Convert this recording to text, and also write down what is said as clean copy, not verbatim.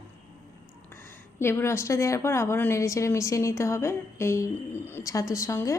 লেবুর রসটা দেওয়ার পর আবারও নেড়ে চেড়ে মিশিয়ে নিতে হবে এই ছাতুর সঙ্গে।